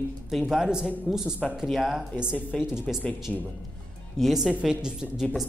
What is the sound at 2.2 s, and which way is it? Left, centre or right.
Speech, centre.